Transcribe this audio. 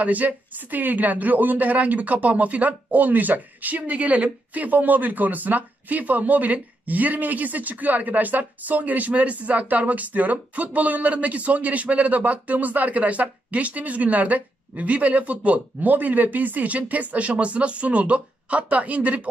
Sadece siteyi ilgilendiriyor. Oyunda herhangi bir kapanma falan olmayacak. Şimdi gelelim FIFA Mobile konusuna. FIFA Mobile'in 22'si çıkıyor arkadaşlar. Son gelişmeleri size aktarmak istiyorum. Futbol oyunlarındaki son gelişmelere de baktığımızda arkadaşlar, geçtiğimiz günlerde Vivele Futbol mobil ve PC için test aşamasına sunuldu. Hatta indirip